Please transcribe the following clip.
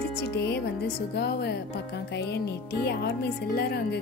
சிரிச்சுட்டே வந்து சுகாவை பக்கம் கையை நீட்டி ஆர்மிஸ் எல்லாரும் அங்கே.